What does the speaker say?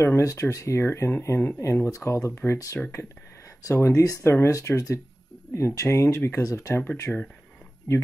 Thermistors here in what's called a bridge circuit. So when these thermistors change because of temperature, you